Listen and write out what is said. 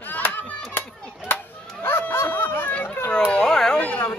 For a while.